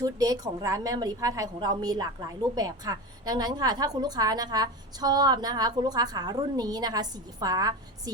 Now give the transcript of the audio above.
ชุดเดรสของร้านแม่มะลิผ้าไทยของเรามีหลากหลายรูปแบบค่ะ ดังนั้นค่ะ ถ้าคุณลูกค้านะคะชอบนะคะ คุณลูกค้าขารุ่นนี้นะคะ สีฟ้าสี